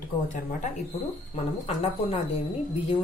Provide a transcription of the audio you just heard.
పెట్టుకోవచ్చు అనమాట. ఇప్పుడు మనము అన్నపూర్ణాదేవిని బియ్యం.